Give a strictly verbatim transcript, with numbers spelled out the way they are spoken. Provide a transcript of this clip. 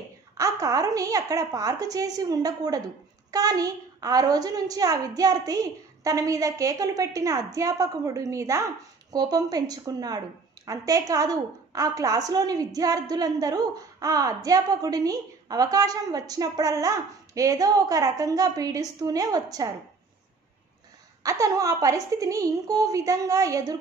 ఆ కారుని అక్కడ పార్కు చేసి ఉండకూడదు. కానీ ఆ రోజు నుంచి ఆ విద్యార్థి తన మీద కేకలు పెట్టిన అధ్యాపకుడి మీద కోపం పెంచుకున్నాడు. అంతేకాదు, ఆ క్లాసులోని విద్యార్థులందరూ ఆ అధ్యాపకుడిని అవకాశం వచ్చినప్పుడల్లా ఏదో ఒక రకంగా పీడిస్తూనే వచ్చారు. అతను ఆ పరిస్థితిని ఇంకో విధంగా ఎదుర్కొ.